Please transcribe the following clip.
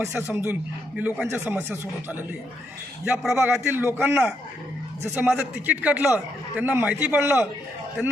समस्या समजून मी लोकांच्या समस्या सोडवत आलेलो आहे. या प्रभागातील लोकांना जसं माझं तिकीट कटलं, त्यांना माहिती पडलं, त्यांना.